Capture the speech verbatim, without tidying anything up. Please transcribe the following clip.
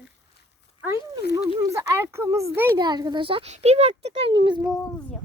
Annemiz babamız arkamızdaydı arkadaşlar. Bir baktık annemiz babamız yok.